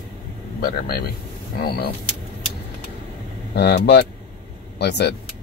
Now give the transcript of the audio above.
Better maybe. I don't know. But like I said,